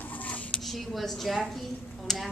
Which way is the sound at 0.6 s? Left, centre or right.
Centre.